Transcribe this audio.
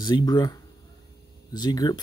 Zebra Z-Grip